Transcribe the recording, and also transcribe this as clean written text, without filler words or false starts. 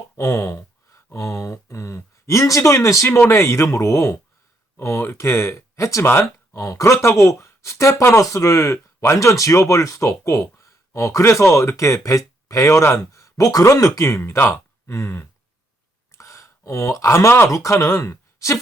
인지도 있는 시몬의 이름으로 이렇게 했지만 그렇다고 스테파노스를 완전 지워버릴 수도 없고 그래서 이렇게 배열한 뭐 그런 느낌입니다. 아마 루카는